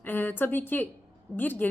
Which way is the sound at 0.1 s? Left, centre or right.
Left.